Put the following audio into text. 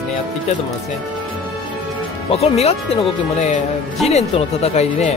ね、やっていきたいと思いますね。まあ、この身勝手の動きもね、ジレンとの戦いでね、